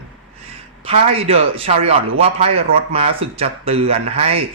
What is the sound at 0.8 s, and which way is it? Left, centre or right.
A man's voice, centre.